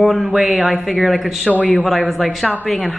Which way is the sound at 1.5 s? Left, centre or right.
Left.